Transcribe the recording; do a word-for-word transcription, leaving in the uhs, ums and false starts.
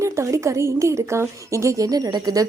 தாடிக்காரன் இங்கே இருக்கான், இங்கே என்ன நடக்குது?